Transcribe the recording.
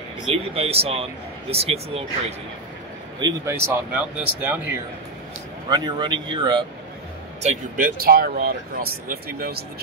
You leave the base on. This gets a little crazy. Leave the base on, mount this down here, run your running gear up, take your bent tie rod across the lifting nose of the